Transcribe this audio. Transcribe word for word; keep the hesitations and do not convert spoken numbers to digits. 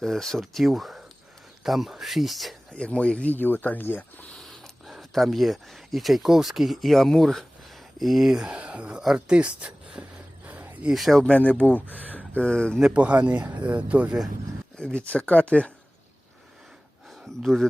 Сортів. Там шість, як моїх відео, там є. Там є і Чайковський, і Амур, і Артист. І ще в мене був е, непоганий е, теж від Сакати. Дуже.